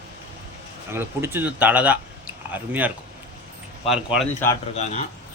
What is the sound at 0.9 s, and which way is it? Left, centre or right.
Speech, centre.